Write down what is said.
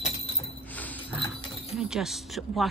I just wash.